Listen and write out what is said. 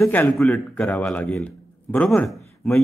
Calculate करावा लागेल, बरोबर? मग.